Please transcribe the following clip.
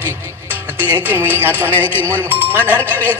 କି? ତୁଇ କି ମୁଇଁ ଆଚନେ କି ମୋର୍ ମାନ ହରକି।